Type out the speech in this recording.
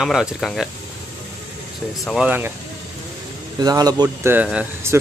Camera வச்சுருக்காங்க. So அவ்வளோதாங்க. இதுதான் all about the.